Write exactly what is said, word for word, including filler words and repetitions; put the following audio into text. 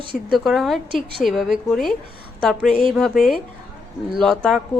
সিদ্ধ করা হয় ঠিক সেইভাবে করে তারপরে এইভাবে লতা।